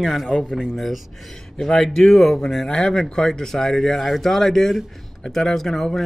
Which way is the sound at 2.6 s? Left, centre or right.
Centre.